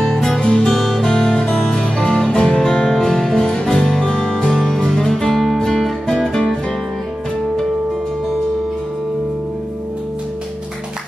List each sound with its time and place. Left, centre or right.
0.1 s music: centre
0.4 s music: left
0.7 s music: centre